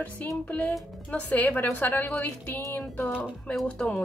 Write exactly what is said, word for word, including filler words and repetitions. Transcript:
Simple, no sé, para usar algo distinto, me gustó mucho.